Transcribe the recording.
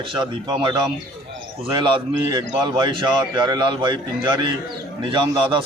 Deepa madam, Fuzail आदमी, इकबाल भाई शाह, प्यारेलाल भाई पिंजारी, निजाम दादा।